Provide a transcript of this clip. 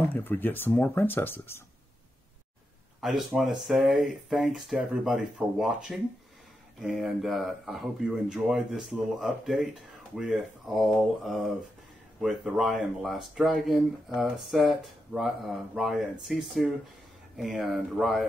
If we get some more princesses. I just want to say thanks to everybody for watching, and I hope you enjoyed this little update with the Raya and the Last Dragon set, Raya and Sisu, and Raya.